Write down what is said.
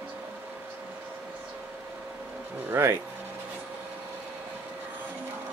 All right.